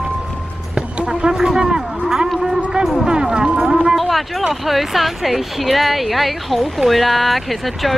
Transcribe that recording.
我滑咗落去三四次咧，而家已經好攰啦。其實最